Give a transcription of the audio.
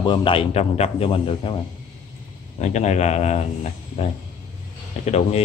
Bơm đầy 100% cho mình được các bạn. Đây, cái này là đây cái độ nghiêng.